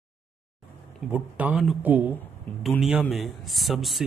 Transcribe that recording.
भूटान को दुनिया में सबसे।